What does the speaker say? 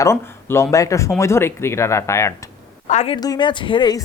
কারণ লম্বা একটা সময় ধরে ক্রিকেটাররা টায়ার্ড। আগের দুই ম্যাচ হেরেই।